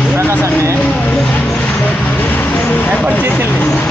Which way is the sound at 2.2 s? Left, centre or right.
Left.